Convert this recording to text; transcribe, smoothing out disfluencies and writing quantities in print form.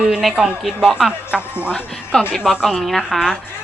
ในกล่อง gift box อ่ะกลับหัวกล่อง gift box กล่องนี้นะคะ